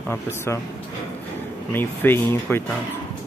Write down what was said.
Ó, pessoal. Meio feinho, coitado.